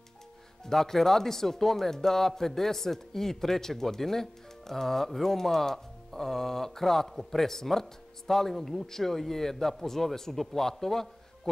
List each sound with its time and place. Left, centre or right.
0.7 s speech: centre